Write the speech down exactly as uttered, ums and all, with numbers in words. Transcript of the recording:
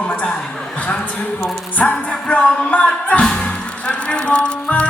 หมจรรย์ ฉันถือพรหม ฉันจะพรหมจรรย์ ฉันถือพรหม